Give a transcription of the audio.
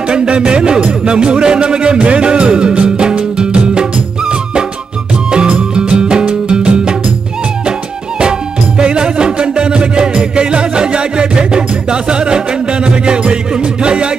ಕಂಡ ಮೇಲು ನಮ್ಮೂರೇ ನಮಗೆ ಮೇಲು. ಕೈಲಾಸ ಕಂಡ ನಮಗೆ ಕೈಲಾಸ ಯಾಕೆ ಬೇಕು? ದಾಸರ ಕಂಡ ನಮಗೆ ವೈಕುಂಠ ಯಾಕೆ?